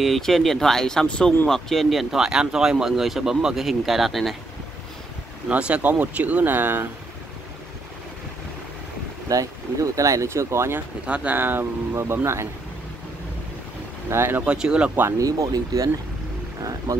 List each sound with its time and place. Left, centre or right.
0.0 s speech: centre
1.5 s speech: centre
5.5 s speech: right
9.3 s speech: right
11.1 s speech: centre
11.3 s speech: right
14.1 s speech: right
14.4 s speech: centre
15.1 s speech: right